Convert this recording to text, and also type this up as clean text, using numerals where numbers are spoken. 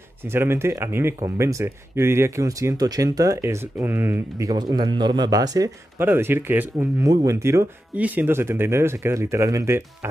Sinceramente, a mí me convence. Yo diría que un 180 es digamos, una norma base para decir que es un muy buen tiro y 179 se queda literalmente a